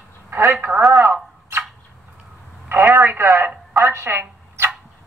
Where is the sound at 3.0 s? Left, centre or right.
Right.